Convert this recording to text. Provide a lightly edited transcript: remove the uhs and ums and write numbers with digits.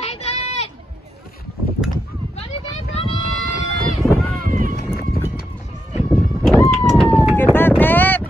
Good bunt, babe.